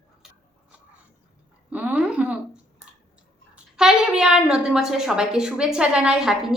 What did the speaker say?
হুম হুম। Hello everyone, নতুন বছরে সবাইকে শুভেচ্ছা জানাই, হ্যাপি।